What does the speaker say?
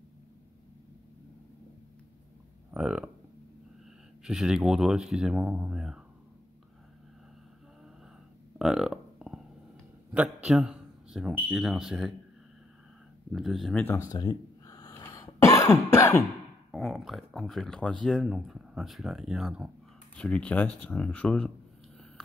Alors, j'ai des gros doigts, excusez-moi. Mais... Alors, tac, c'est bon, il est inséré. Le deuxième est installé. Après, on fait le troisième, donc celui-là, il ira dans celui qui reste, la même chose.